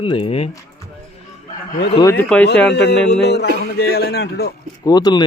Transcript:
కోతి పైసా అంటాడు. రాకుండా చేయాలని అంటాడు. కోతుల్ని.